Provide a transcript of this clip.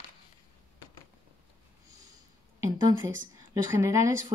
Entonces los generales